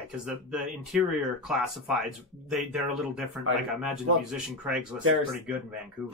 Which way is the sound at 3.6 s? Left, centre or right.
Centre.